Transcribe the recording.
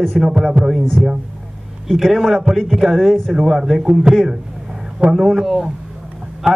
Sino para la provincia. Y creemos la política de ese lugar, de cumplir. Cuando uno